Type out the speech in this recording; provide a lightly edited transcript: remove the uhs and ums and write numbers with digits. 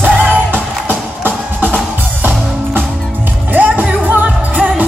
Everyone can.